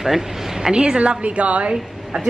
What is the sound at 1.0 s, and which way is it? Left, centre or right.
Speech, right.